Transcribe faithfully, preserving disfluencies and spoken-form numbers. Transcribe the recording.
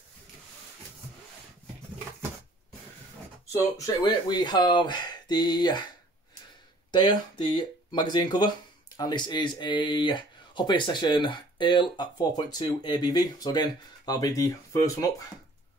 So straight away we have the Dare, the magazine cover, and this is a Hoppy Session Ale at four point two A B V. So again, that'll be the first one up.